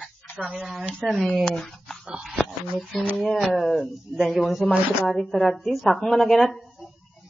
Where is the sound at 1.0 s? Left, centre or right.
Centre.